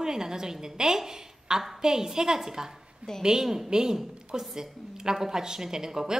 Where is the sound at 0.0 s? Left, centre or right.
Centre.